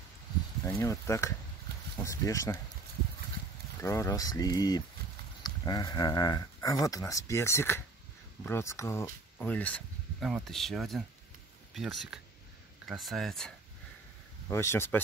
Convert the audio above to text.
Они вот так успешно проросли. Ага. А вот у нас персик Бродского вылез. А вот еще один персик. Красавец. В общем, спасибо.